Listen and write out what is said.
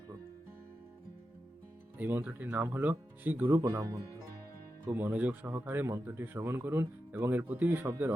এই মন্ত্রটির নাম হলো শ্রী গুরু প্রণাম মন্ত্র। খুব মনোযোগ সহকারে মন্ত্রটি শ্রবণ করুন এবং এর প্রতিটি শব্দের।